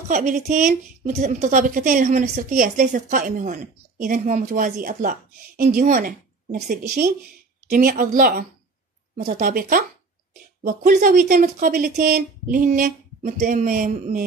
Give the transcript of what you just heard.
متقابلتين متطابقتين لهما نفس القياس، ليست قائمة هون، إذا هو متوازي أضلاع. عندي هون نفس الإشي، جميع أضلاعه متطابقة وكل زاويتين متقابلتين اللي هن.